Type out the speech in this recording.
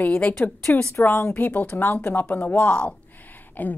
They took two strong people to mount them up on the wall. And